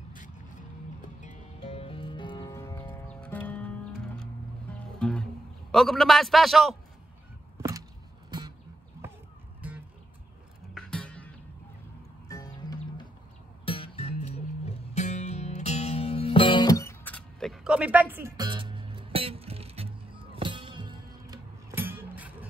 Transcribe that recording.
Welcome to my special. They call me Banksy.